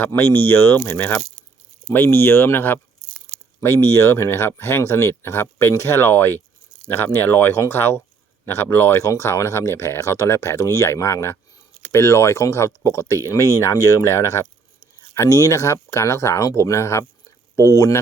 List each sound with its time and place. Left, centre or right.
0.1 s speech: left